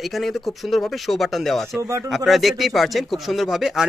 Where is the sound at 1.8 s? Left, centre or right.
Right.